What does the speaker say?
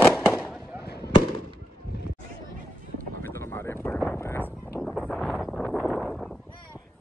Lá vendendo maré, paga promessa.